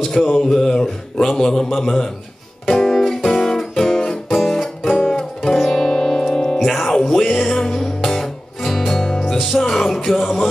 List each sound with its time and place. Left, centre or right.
0.0 s a sound: centre
2.7 s music: centre
5.0 s music: centre
6.3 s music: centre
6.6 s music: centre